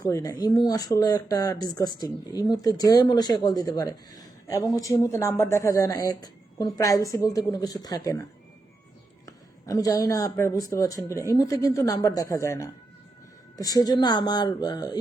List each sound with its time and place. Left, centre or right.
0.0 s speech: centre
9.2 s speech: centre